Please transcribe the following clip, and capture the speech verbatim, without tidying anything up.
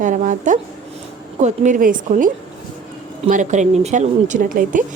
తర్వాత కొత్తిమీర వేసుకొని మరొక రెండు నిమిషాలు ఉంచినట్లయితే.